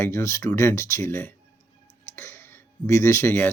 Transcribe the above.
একজন স্টুডেন্ট ছিলে, বিদেশে।